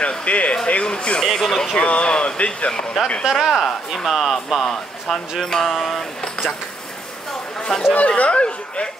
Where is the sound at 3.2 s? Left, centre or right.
Centre.